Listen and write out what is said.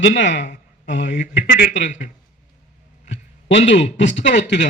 ಅದನ್ನ ಬಿಟ್ಬಿಟ್ಟಿರ್ತಾರೆ ಅಂತ ಹೇಳಿ. ಒಂದು ಪುಸ್ತಕ ಓದ್ತಿದೆ.